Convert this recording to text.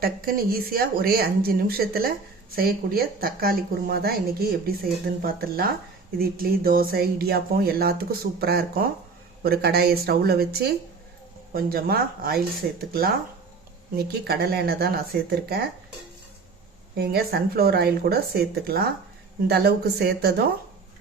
டக்குன்னு ஈஸியாக ஒரே 5 நிமிஷத்தில் செய்யக்கூடிய தக்காளி குருமா தான் இன்றைக்கி எப்படி செய்யறதுன்னு பார்த்துடலாம். இது இட்லி, தோசை, இடியாப்பம் எல்லாத்துக்கும் சூப்பராக இருக்கும். ஒரு கடாயை ஸ்டவ்வில் வச்சு கொஞ்சமாக ஆயில் சேர்த்துக்கலாம். இன்றைக்கி கடலை எண்ணெய் தான் நான் சேர்த்துருக்கேன். நீங்கள் சன்ஃப்ளவர் ஆயில் கூட சேர்த்துக்கலாம். இந்த அளவுக்கு சேர்த்ததும்